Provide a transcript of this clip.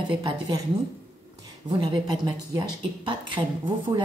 N'avez pas de vernis, vous n'avez pas de maquillage et pas de crème. Vous vous.